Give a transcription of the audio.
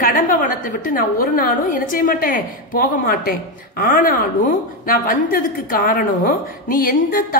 கடம்ப வனத்தை விட்டு நான் ஒரு நாளும் என்ன செய்ய மாட்டேன், போக மாட்டேன். ஆனாலும் நான் வந்ததுக்கு காரணம் நீ எந்த